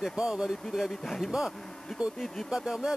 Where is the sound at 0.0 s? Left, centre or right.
Centre.